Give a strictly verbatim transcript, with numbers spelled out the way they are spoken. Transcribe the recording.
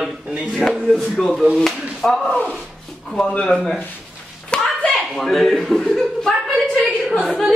Neyse. Yazık oldu oğlum. Aa! Kumanda anne. Fatih! Kumandayı. Bak ben içeri gidip hazırlanıyorum.